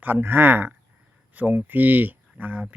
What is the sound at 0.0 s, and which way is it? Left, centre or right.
Speech, right.